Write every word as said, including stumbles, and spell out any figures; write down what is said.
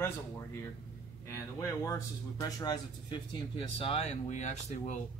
Reservoir here, and the way it works is we pressurize it to fifteen P S I, and we actually will